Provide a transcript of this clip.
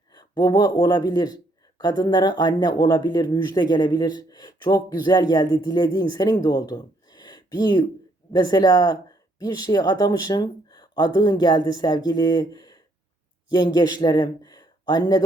Baba olabilir. Kadınlara anne olabilir, müjde gelebilir. Çok güzel geldi, dilediğin senin de oldu. Bir mesela bir şeye adamışın, adın geldi sevgili yengeçlerim. Anne de